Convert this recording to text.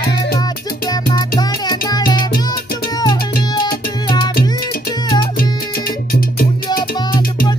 مجھ تے مکھانے نالے ویکھ ویہڑے دی آوی۔